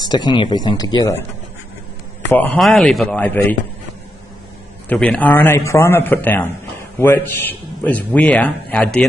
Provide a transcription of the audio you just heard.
Sticking everything together. For higher level IV, there'll be an RNA primer put down, which is where our DNA